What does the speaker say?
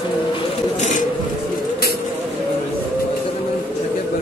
Zaten benim şeker.